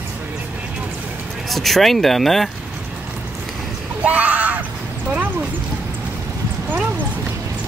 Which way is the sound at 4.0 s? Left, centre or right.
Right.